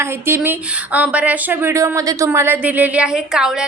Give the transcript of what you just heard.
माहिती मी बऱ्याचशा व्हिडिओमध्ये तुम्हाला दिलेली आहे. कावळ्या.